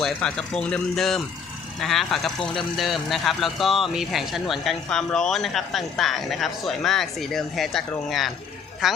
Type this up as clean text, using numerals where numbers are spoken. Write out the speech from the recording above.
วยฝากระโปรงเดิมๆนะฮะฝากระโปรงเดิมๆนะครับ แล้วก็มีแผงฉนวนกันความร้อนนะครับต่างๆนะครับ สวยมากสีเดิมแท้จากโรงงานทั้ง